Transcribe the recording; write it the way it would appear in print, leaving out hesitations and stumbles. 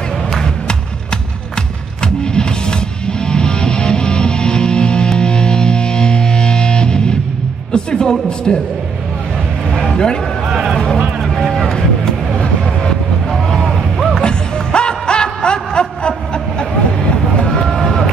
Let's do vote instead. You ready?